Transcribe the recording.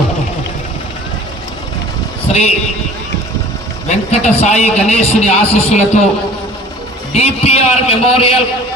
శ్రీ వెంకట సాయి గణేశుని ఆశీస్సులతో DPR memorial.